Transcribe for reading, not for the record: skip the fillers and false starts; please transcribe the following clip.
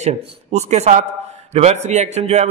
उसके साथ reverse reaction जो है।